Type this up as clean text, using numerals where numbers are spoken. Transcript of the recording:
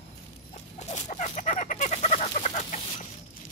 (no speech)